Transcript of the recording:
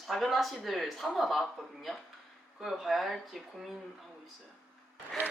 작은 아씨들 3화 나왔거든요. 그걸 봐야 할지 고민하고 있어요.